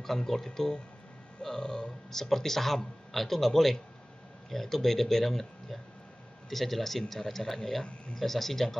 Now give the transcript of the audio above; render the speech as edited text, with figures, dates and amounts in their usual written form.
Gold itu seperti saham. Nah, itu nggak boleh. Ya, itu beda-beda banget ya. Nanti saya jelasin cara-caranya ya. Investasi jangka.